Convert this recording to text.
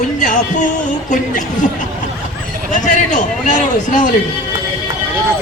കുഞ്ഞാപ്പൂ കുഞ്ഞാപ്പൂ. ശരി കേട്ടോ, എല്ലാവരോടും അസ്സലാമു അലൈക്കും.